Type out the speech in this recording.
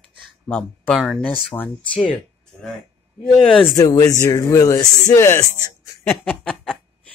I'm going to burn this one too. Tonight. Yes, the wizard will assist.